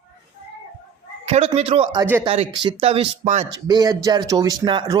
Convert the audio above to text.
ખેડૂત મિત્રો, આજે તારીખ 27/5/2024ના રોજ.